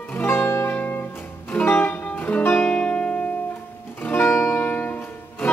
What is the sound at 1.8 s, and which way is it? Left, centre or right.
Music, left.